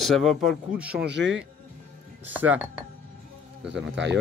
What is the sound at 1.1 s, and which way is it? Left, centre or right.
Speech, right.